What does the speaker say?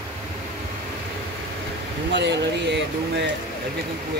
Dumare lariña dume, ladügün.